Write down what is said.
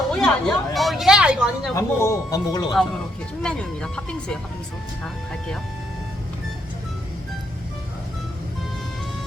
Oh yeah 아니야? Oh yeah 이거 아니냐고. 밥 먹어. 밥 먹으려고 왔잖아. 아, 오케이. 신메뉴입니다. 팥빙수예요, 팥빙수. 자, 갈게요.